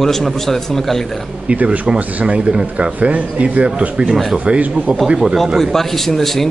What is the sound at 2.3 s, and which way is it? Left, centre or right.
Speech, right.